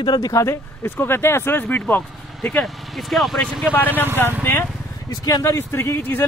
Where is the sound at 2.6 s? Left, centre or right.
Centre.